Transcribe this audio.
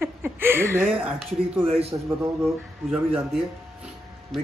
नहीं, मैं एक्चुअली तो गाइस सच बताऊं तो पूजा भी जानती है, मैं।